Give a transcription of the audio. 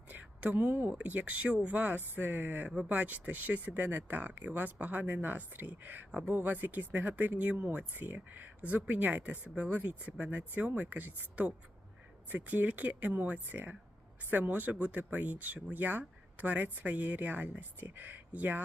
Тому, якщо у вас, ви бачите, щось іде не так, і у вас поганий настрій, або у вас якісь негативні емоції, зупиняйте себе, ловіть себе на цьому і кажіть: "Стоп, це тільки емоція, все може бути по-іншому. Я творець своєї реальності. Я